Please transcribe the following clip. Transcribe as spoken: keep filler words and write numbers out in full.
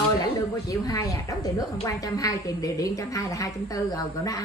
Lãnh lương có triệu hai à, đóng tiền nước hôm qua trăm hai, tiền điện điện trăm hai là hai trăm tư rồi, rồi nó ăn.